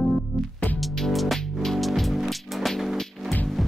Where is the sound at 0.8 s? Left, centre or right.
Centre.